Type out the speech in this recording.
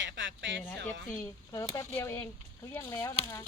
ปากแปร นี่นะ สอง FC เผลอแป๊บเดียวเองเกลี้ยงแล้วนะคะ